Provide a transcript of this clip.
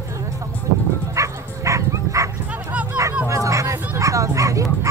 Samochodzik. Polecam, że to trzeba.